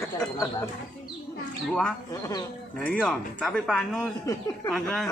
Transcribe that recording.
Gua. Nah iya, tapi panus. Maksudnya.